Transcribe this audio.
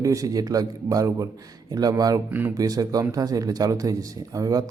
છે જેટલા બાર ઉપર, એટલા બારનું પ્રેશર કમ થશે એટલે ચાલુ થઈ જશે. હવે વાત.